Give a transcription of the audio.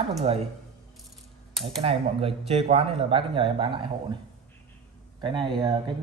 Vào người. Đấy, cái này mọi người chê quá nên là bác nhờ em bán lại hộ này. Cái này cái.